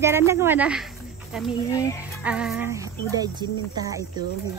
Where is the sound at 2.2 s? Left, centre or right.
Centre.